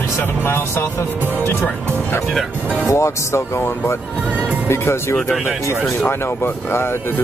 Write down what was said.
7 miles south of Detroit. Talk to you there. Vlog's still going, but because you were doing the E39, I know, but I had to do.